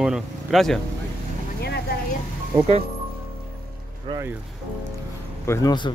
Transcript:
Bueno, gracias. Mañana estará abierto. Ok. Rayos. Pues no se.